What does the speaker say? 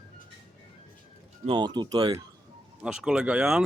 No tutaj nasz kolega Jan.